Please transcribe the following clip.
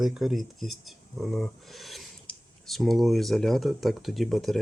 Велика рідкість. Вона смолою залята, так тоді батарея.